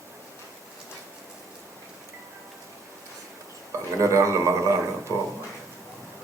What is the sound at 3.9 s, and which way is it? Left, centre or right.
A man's voice, right.